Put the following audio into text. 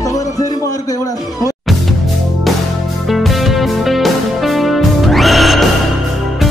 तपाईँलाई फेरि म अर्को एउटा।